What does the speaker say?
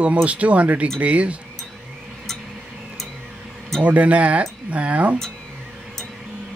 Almost 200 degrees. More than that now.